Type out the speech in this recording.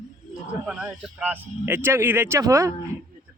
HF, ఇది HF.